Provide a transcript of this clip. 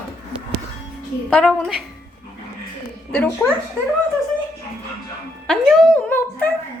따라오네. 내려올 거야? 내려와, 도순이. 안녕, 엄마 없다.